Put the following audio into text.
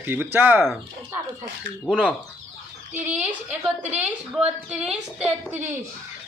কি বুঝছা? গুনো। 30, 31, 32, 33।